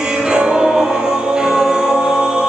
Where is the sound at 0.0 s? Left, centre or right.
Centre.